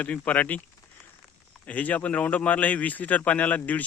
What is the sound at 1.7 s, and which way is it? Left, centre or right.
Speech, centre.